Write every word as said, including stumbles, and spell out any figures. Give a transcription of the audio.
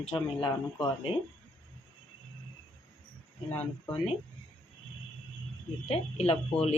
కొంచెం ఇలా అనుకోవాలి. ఇలా అనుకొని అంటే ఇలా పోలి.